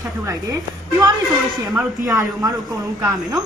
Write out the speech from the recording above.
ဖြတ်ထုတ်လိုက်တယ်။ပြီးသွားပြီဆိုလို့ရှိရင်အမတို့ဒီဟာတွေကိုအမတို့အကုန်လုံးကားမယ်နော်။